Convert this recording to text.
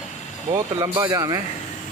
बहुत लंबा जाम है।